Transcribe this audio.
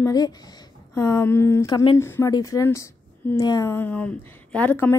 ಮಾಡಿ, ಕಮೆಂಟ್ ಮಾಡಿ ಫ್ರೆಂಡ್ಸ್. ಯಾರು ಕಮೆಂಟ್.